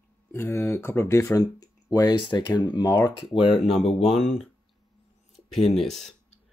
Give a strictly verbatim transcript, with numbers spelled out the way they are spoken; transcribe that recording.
A couple of different ways they can mark where number one pin is.